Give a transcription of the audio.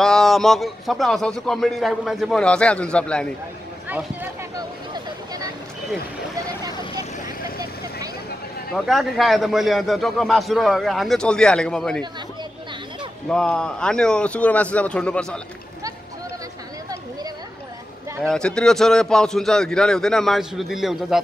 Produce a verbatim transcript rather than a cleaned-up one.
म सबलाई हँसाउँछु, कमेडी राखेको मान्छे म हँसाइहाल्छु नि सबलाई। अनि के ल कहाँ के खाएँ त मैले अन्त टक्क मासु र हान्दै चल्दिहालेको म पनि। ल हान्ने हो, सुँगुर मासु चाहिँ अब छोड्नुपर्छ होला। ए छेत्रीको छोरो यो पाउ छुन्छ, घिनले हुँदैन, मानिस ठुलो दिलले हुन्छ। जात।